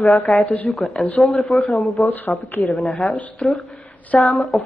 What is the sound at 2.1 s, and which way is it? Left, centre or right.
Speech, left.